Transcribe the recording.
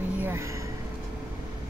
Hier.